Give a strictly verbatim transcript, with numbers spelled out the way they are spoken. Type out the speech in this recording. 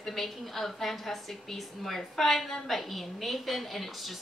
The Making of Fantastic Beasts and Where to Find Them by Ian Nathan, and it's just